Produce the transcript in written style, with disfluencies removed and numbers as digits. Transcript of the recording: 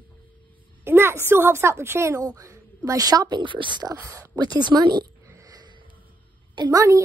And that still helps out the channel by shopping for stuff with his money. And money